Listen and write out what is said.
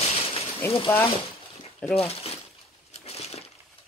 이거 봐. 이리 와.